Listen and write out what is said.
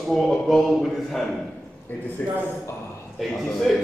Score a goal with his hand. 86. 86.